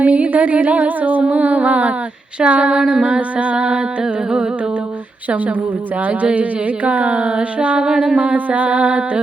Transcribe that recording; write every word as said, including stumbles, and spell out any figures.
मी धरिला सोमवार, श्रावण मासात होतो शंभूचा जय जयकार, श्रावण मासात.